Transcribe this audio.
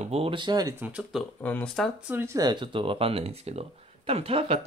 ボール支配率もちょっと、スタッツ自体はちょっとわかんないんですけど、多分高かった。